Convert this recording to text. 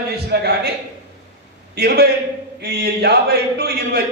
చేసినా కానీ 20, 50 ఇంటూ 20.